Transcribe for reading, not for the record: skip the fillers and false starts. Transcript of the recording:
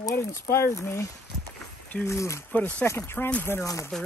What inspired me to put a second transmitter on the bird?